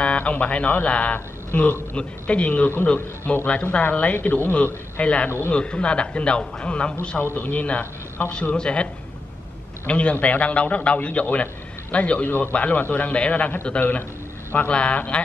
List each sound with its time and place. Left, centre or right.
0.0 s a man's voice: left
9.8 s speech: left